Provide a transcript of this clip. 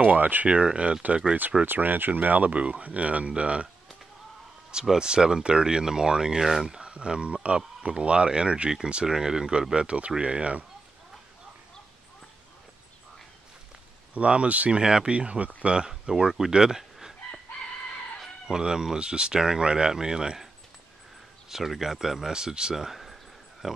Watch here at Great Spirits Ranch in Malibu, and it's about 7:30 in the morning here, and I'm up with a lot of energy considering I didn't go to bed till 3 a.m. The llamas seem happy with the work we did. One of them was just staring right at me, and I sort of got that message, so that